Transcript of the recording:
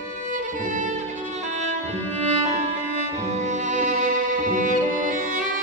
(no speech)